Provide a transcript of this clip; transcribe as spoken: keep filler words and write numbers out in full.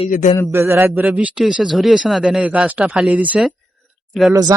এই যে দেন, রাত ভরে বৃষ্টি হয়েছে, ঝরিয়েছে না, দেন এই গাছটা ফালিয়ে দিছে। এটা হলো।